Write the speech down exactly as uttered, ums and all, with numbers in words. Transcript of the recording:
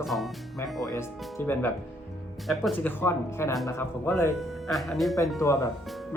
ของ Mac O S ที่เป็นแบบ Apple Silicon แค่นั้นนะครับ ผมก็เลย อ่ะ อันนี้เป็นตัวแบบ